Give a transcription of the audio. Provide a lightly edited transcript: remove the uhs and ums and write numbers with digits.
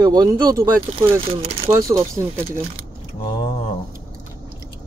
원조 두바이 초콜릿은 구할 수가 없으니까 지금. 아.